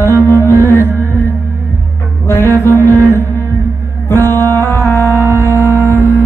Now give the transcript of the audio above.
Leva-me, leva-me para lá.